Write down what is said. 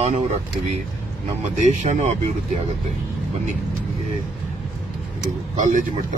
ಮಾನವರಾಗ್ತೀವಿ, ನಮ್ಮ ದೇಶನೂ ಅಭಿವೃದ್ಧಿ ಆಗುತ್ತೆ. ಬನ್ನಿ, ಇದು ಕಾಲೇಜ್ ಮಟ್ಟ.